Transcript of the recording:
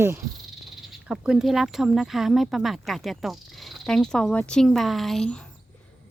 ขอบคุณที่รับชมนะคะ ไม่ประมาทการ์ดอย่าตก Thanks for watching. Bye.